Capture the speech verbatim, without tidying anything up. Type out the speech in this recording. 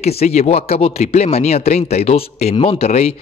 Que se llevó a cabo Triplemanía treinta y dos en Monterrey.